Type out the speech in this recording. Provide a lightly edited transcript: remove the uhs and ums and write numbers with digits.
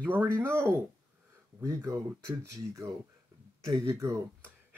You already know. We go to Jigo. There you go.